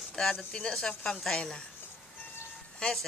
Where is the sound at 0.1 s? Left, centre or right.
Centre.